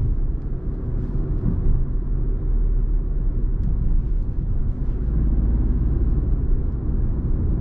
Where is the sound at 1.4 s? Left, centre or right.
Left.